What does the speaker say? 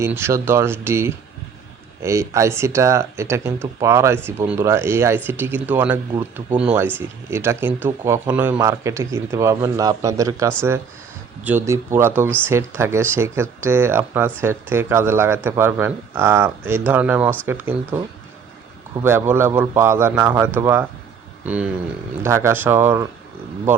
310D এই আইসিটা, এটা কিন্তু পাওয়ার আইসি বন্ধুরা। এই আইসিটি কিন্তু অনেক গুরুত্বপূর্ণ আইসি। এটা কিন্তু কখনোই মার্কেটে কিনতে পারবেন না। আপনাদের কাছে যদি পুরাতন সেট থাকে সেক্ষেত্রে আপনার সেট থেকে কাজে লাগাতে পারবেন। আর এই ধরনের মস্কেট কিন্তু খুব অ্যাভেলেবল পাওয়া যায় না, হয়তোবা ঢাকা শহর বড়।